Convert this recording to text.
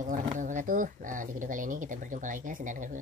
Warahmatullahi wabarakatuh. Nah, di video kali ini kita berjumpa lagi guys, dan